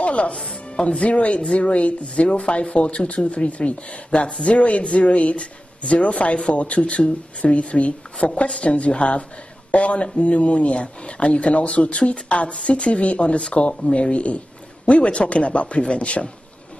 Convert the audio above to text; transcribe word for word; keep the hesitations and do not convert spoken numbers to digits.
Call us on zero eight zero eight, zero five four, two two three three. That's zero eight zero eight, zero five four, two two three three for questions you have on pneumonia. And you can also tweet at C T V underscore Mary A. We were talking about prevention.